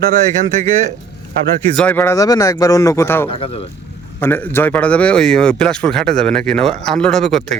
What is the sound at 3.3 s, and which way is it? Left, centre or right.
Speech, left.